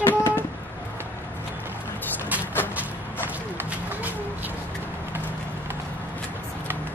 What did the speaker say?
More.